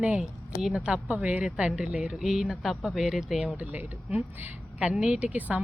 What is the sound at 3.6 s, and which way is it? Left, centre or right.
Speech, right.